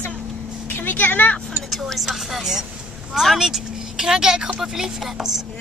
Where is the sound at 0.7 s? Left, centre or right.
Left.